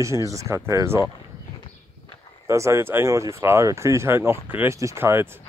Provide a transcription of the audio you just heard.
Nicht in dieses Kartell. So. Das ist halt jetzt eigentlich noch die Frage. Kriege ich halt noch Gerechtigkeit?